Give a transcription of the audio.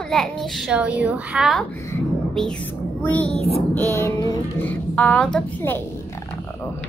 Let me show you how we squeeze in all the Playdoh.